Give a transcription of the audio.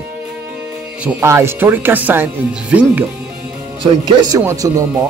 So our historical sign is Vingo. So in case you want to know more